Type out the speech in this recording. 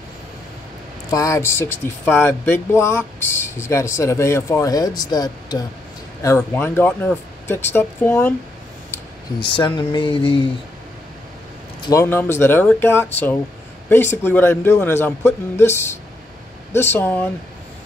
565 big blocks. He's got a set of AFR heads that Eric Weingartner fixed up for him. He's sending me the flow numbers that Eric got. So basically what I'm doing is I'm putting this on.